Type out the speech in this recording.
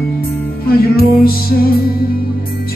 Are you lonesome?